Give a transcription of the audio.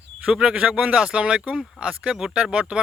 সুপ্রিয় কৃষক বন্ধু, আসসালামু আলাইকুম। আজকে ভুট্টার বর্তমান